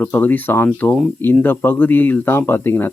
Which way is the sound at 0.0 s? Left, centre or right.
Left.